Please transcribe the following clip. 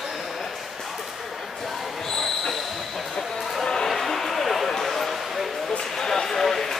Got four.